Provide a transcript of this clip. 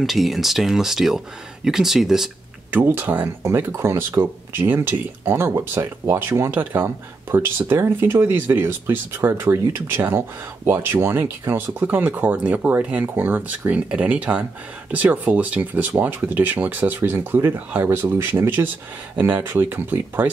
GMT in stainless steel. You can see this dual-time Omega Chronoscope GMT on our website, watchyouwant.com. Purchase it there, and if you enjoy these videos, please subscribe to our YouTube channel, Watch You Want Inc. You can also click on the card in the upper right-hand corner of the screen at any time to see our full listing for this watch with additional accessories included, high-resolution images, and naturally complete price.